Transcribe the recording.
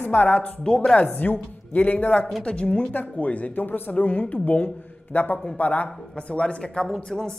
Baratos do Brasil e ele ainda dá conta de muita coisa. Ele tem um processador muito bom que dá para comparar a celulares que acabam de ser lançados.